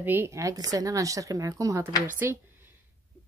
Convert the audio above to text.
عاقلت أنا غنشارك معكم هاد بيرتي.